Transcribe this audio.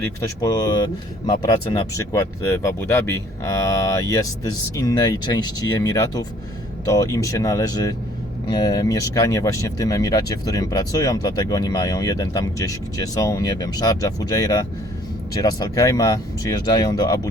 Ktoś ma pracę na przykład w Abu Dhabi, a jest z innej części Emiratów, to im się należy mieszkanie właśnie w tym Emiracie, w którym pracują, dlatego oni mają jeden tam gdzieś, gdzie są, nie wiem, Sharjah, Fujairah czy Ras Al Khaimah, przyjeżdżają do Abu